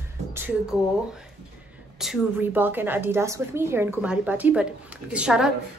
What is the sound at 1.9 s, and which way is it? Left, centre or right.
A woman's voice, centre.